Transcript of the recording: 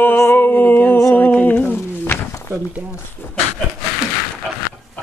Sing it again so I can come in from Daston.